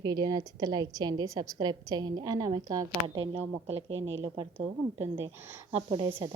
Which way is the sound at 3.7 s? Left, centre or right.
Right.